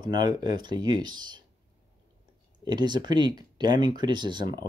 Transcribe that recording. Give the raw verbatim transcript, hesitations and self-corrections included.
No earthly use. It is a pretty damning criticism of